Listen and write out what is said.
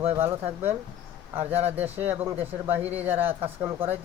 সবাই ভালো থাকবেন। আর যারা দেশে এবং দেশের বাহিরে যারা কাজকাম করাইতে।